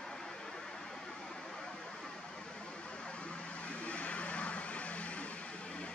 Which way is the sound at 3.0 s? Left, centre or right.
Left.